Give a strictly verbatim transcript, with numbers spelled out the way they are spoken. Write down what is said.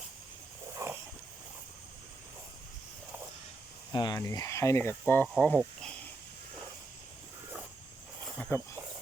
อ่านี่ให้นี่กับกขอหก นะครับ